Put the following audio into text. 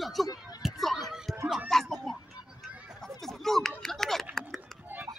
Joue. Sors. Tu la casse mon point. La vitesse, lourd, je te mets.